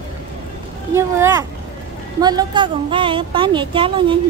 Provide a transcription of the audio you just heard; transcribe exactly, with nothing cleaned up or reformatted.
Như vừa mới lúc có còn cái bán nhà cha luôn nha.